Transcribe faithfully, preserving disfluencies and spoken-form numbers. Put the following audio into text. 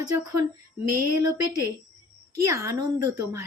যখন মেয়ে এলো পেটে, কি আনন্দ তোমার।